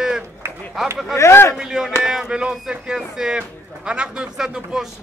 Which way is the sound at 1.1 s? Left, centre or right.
Left.